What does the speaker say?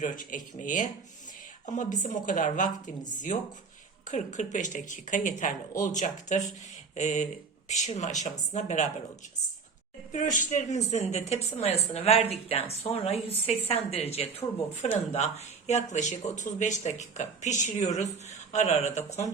Brioche ekmeği. Ama bizim o kadar vaktimiz yok. 40-45 dakika yeterli olacaktır. Pişirme aşamasına beraber olacağız. Brioche'lerimizin de tepsi mayasını verdikten sonra 180 derece turbo fırında yaklaşık 35 dakika pişiriyoruz. Ara ara da kontrol.